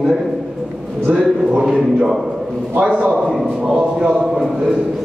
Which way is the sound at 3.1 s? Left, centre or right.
Centre.